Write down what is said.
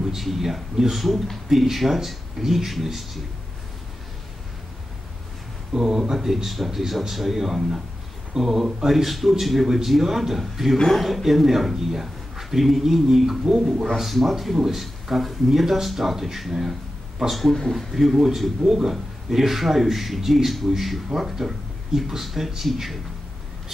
Бытия несут печать личности. Опять цитата из отца Иоанна. Аристотелева диада «природа-энергия» в применении к Богу рассматривалась как недостаточная, поскольку в природе Бога решающий действующий фактор ипостатичен.